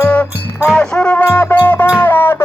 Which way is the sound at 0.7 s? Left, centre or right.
Centre.